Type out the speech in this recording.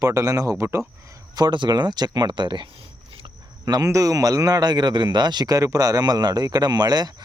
ಸ್ಪಾಟಲ್ಲೇ ಹೋಗ್ಬಿಟ್ಟು ಫೋಟೋಸ್ಗಳನ್ನು ಚೆಕ್ ಮಾಡ್ತಾಯಿರಿ. ನಮ್ಮದು ಮಲೆನಾಡಾಗಿರೋದ್ರಿಂದ, ಶಿಕಾರಿಪುರ ಅರೆ ಮಲೆನಾಡು, ಈ ಕಡೆ ಮಳೆ.